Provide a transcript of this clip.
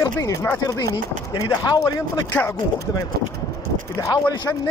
يرضيني، إيش معناته يرضيني؟ يعني إذا حاول ينطلق كع قوة ما ينطلق، إذا حاول يشنق.